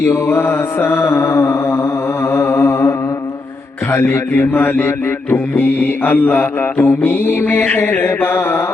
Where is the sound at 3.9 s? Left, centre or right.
Left.